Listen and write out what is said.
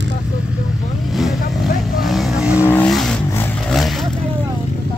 Passou, deu um banho e já aproveitou ali, né? Só aquela lá outra.